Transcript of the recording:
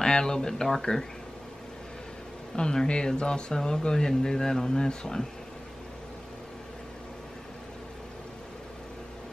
Add a little bit darker on their heads also. I'll go ahead and do that on this one.